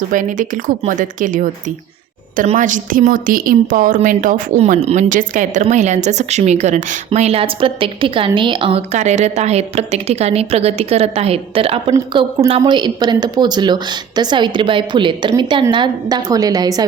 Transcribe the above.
सासूबाईंनी देखील खूप मदत केली होती. तर माझी थीम होती empowerment of woman, म्हणजेच काय तर महिलांचं सक्षमीकरण. महिला आज प्रत्येक ठिकाणी कार्यरत आहेत, प्रत्येक ठिकाणी प्रगती करत आहेत. तर आपण कुणामुळे इथपर्यंत पोहोचलो? तर सावित्रीबाई फुले. तर मी त्यांना दाखवलेलं आहे.